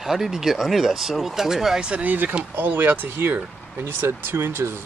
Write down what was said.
How did he get under that so quick? Well, that's why I said I needed to come all the way out to here. And you said 2 inches.